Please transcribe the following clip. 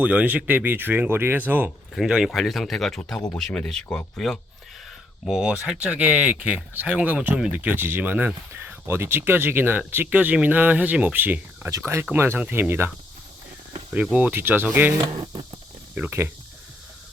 연식 대비 주행거리에서 굉장히 관리 상태가 좋다고 보시면 되실 것 같고요. 뭐 살짝의 이렇게 사용감은 좀 느껴지지만은 어디 찢겨짐이나 해짐 없이 아주 깔끔한 상태입니다. 그리고 뒷좌석에 이렇게.